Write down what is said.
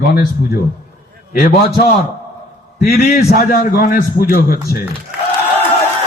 গণেশ পুজো। এবছর 30,000 গণেশ পুজো হচ্ছে।